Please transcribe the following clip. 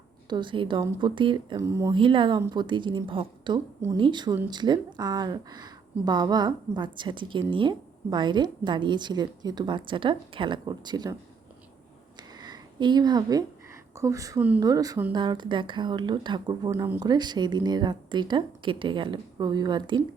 তো সেই দম্পতির, মহিলা দম্পতি যিনি ভক্ত, উনি শুনছিলেন, আর বাবা বাচ্চাটিকে নিয়ে বাইরে দাঁড়িয়েছিলেন, যেহেতু বাচ্চাটা খেলা করছিল। এইভাবে খুব সুন্দর সন্ধ্যা আরতি দেখা হলো, ঠাকুর প্রণাম করে সেই দিনের রাত্রিটা কেটে গেল রবিবার দিন।